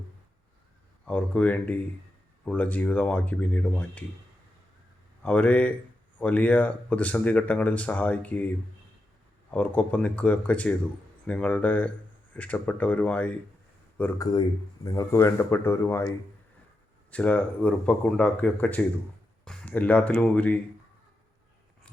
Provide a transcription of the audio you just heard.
അവർക്ക് വേണ്ടി ഉള്ള ജീവിതമാക്കി പിന്നീട് മാറ്റി. അവരെ വലിയ പ്രതിസന്ധി ഘട്ടങ്ങളിൽ സഹായിക്കുകയും അവർക്കൊപ്പം നിൽക്കുകയൊക്കെ ചെയ്തു. നിങ്ങളുടെ ഇഷ്ടപ്പെട്ടവരുമായി വെറുക്കുകയും നിങ്ങൾക്ക് വേണ്ടപ്പെട്ടവരുമായി ചില വെറുപ്പൊക്കെ ഉണ്ടാക്കുകയൊക്കെ ചെയ്തു. എല്ലാത്തിലുമുപരി.